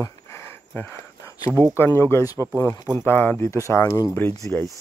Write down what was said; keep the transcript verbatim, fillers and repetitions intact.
Subukan nyo guys papunta dito sa hanging bridge guys.